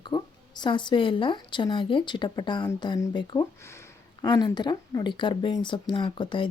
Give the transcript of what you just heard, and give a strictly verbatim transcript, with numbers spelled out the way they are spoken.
ಸಾಸಿವೆ ಎಲ್ಲ ಚೆನ್ನಾಗಿ ಚಿಟಪಟ ಅಂತ ಅನ್ನಬೇಕು. ಆನಂತರ ನೋಡಿ, ಕರ್ಬೇವಿನ ಸೊಪ್ಪನ್ನ ಹಾಕೋತಾ.